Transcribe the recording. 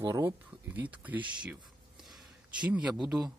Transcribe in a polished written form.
Хвороб, від кліщів. Чим я буду